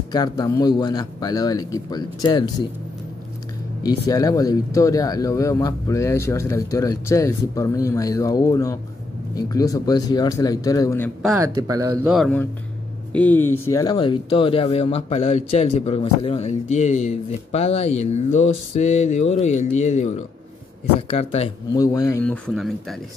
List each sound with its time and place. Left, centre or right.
0.1 s speech: centre
3.8 s speech: centre
11.3 s speech: centre
12.1 s speech: centre; by 21.8 s left
21.8 s speech: centre